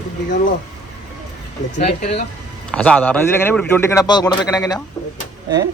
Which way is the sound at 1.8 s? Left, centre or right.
Centre.